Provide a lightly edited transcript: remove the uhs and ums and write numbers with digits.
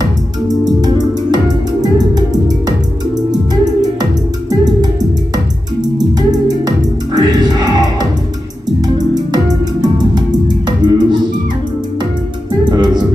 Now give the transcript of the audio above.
Breathe out. This has